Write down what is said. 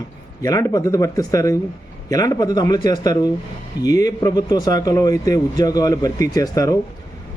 ఎలాంటి పద్ధతి వర్తిస్తారు? ఎలాంటి పద్ధతి అమలు చేస్తారు? ఏ ప్రభుత్వ శాఖలో అయితే ఉద్యోగాలు భర్తీ చేస్తారో